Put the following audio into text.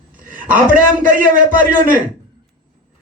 આપણે એમ કહીએ વેપારીઓને.